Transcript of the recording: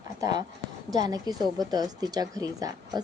आता जानकीसोबतच तिच्या घरी जा.